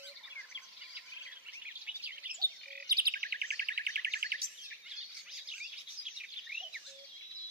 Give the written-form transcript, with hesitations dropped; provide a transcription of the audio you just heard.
(no speech)